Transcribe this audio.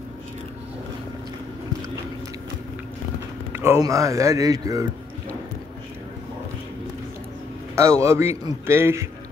Oh my, that is good. I love eating fish.